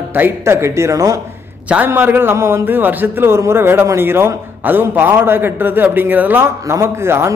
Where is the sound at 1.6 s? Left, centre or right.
Right.